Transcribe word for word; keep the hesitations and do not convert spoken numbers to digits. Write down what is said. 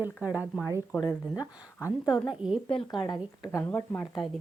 L ಕಾರ್ಡಾಗಿ ಮಾಡಿ ಕೊಡೋದ್ರಿಂದ ಅಂಥವ್ರನ್ನ A P L ಕಾರ್ಡಾಗಿ convert ಮಾಡ್ತಾ ಇದ್ದೀವಿ.